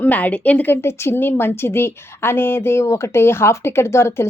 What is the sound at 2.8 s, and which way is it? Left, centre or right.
Speech, left.